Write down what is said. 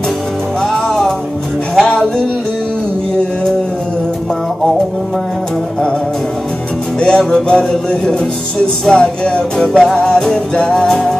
Ah, hallelujah, my oh my. Everybody lives just like everybody dies.